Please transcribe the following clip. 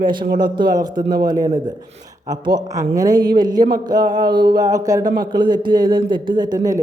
വേഷം കൊടുത്ത് വളർത്തുന്ന പോലെയാണിത്. അപ്പോൾ അങ്ങനെ ഈ വലിയ ആൾക്കാരുടെ മക്കൾ തെറ്റ് ചെയ്താലും തെറ്റ് തെറ്റ് തന്നെയല്ലേ.